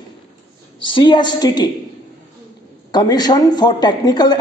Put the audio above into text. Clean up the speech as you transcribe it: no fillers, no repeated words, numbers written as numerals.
CSTT, Commission for Technical